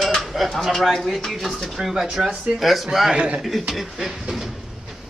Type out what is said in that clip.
I'm gonna ride with you just to prove I trust it. That's right.